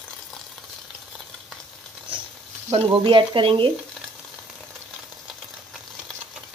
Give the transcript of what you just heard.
बंद गोभी ऐड करेंगे।